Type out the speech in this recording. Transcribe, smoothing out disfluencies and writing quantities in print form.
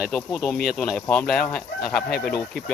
ตัวผู้ตัวเมียตัวไหนพร้อมแล้วนะครับ ให้ไปดูคลิป